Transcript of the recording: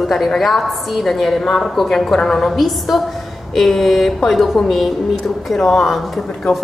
Salutare i ragazzi, Daniele e Marco, che ancora non ho visto, e poi dopo mi truccherò anche perché ho